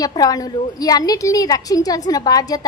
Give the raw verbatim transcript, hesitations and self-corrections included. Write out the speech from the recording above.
ప్రాణులు, ఈ అన్నిటిని రక్షించాల్సిన బాధ్యత.